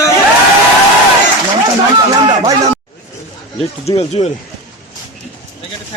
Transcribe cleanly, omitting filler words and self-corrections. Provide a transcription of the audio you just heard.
Jewel Jewel.